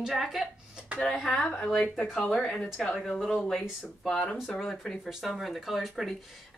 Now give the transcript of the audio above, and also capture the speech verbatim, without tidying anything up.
Jacket that I have. I like the color, and it's got like a little lace bottom, so really pretty for summer, and the color's pretty.